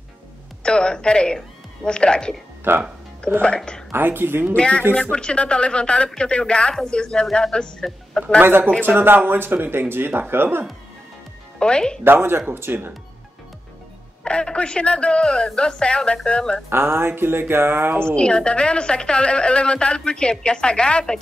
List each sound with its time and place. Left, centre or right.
0.7 s a woman's voice: centre
2.7 s speech: right
3.4 s a woman's voice: centre
3.9 s speech: right
4.6 s a woman's voice: left
8.4 s speech: right
11.6 s a woman's voice: centre
12.0 s speech: right
14.2 s a woman's voice: centre
16.6 s speech: right
18.1 s a woman's voice: centre